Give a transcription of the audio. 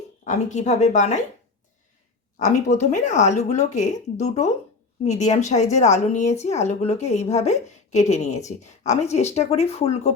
আমি কিভাবে বানাই। আমি প্রথমে না আলুগুলোকে দুটো মিডিয়াম সাইজের আলু নিয়েছি, আলুগুলোকে এইভাবে কেটে নিয়েছি। আমি চেষ্টা করি ফুলকপি।